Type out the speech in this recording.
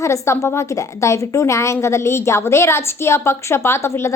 ಸ್ತಂಭವಾಗಿದೆ. ದಯವಿಟ್ಟು ನ್ಯಾಯಾಂಗದಲ್ಲಿ ಯಾವುದೇ ರಾಜಕೀಯ ಪಕ್ಷಪಾತವಿಲ್ಲದ.